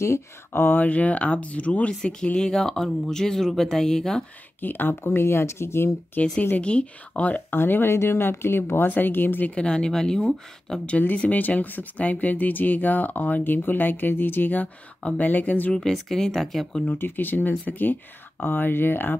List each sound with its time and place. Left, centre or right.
0.5 s speech: left; by 4.2 s centre
4.6 s speech: left
6.2 s speech: left
7.5 s speech: left
9.7 s speech: centre
10.9 s speech: left
15.7 s speech: centre
16.9 s speech: left